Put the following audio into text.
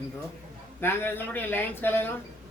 நாங்கள் எங்களுடைய லயன்ஸ் கழகம்.